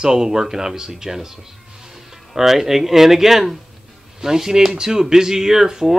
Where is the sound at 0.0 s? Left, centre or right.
Centre.